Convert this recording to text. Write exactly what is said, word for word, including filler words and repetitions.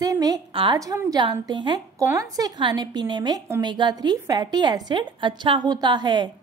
में आज हम जानते हैं कौन से खाने पीने में omega three fatty acid अच्छा होता है।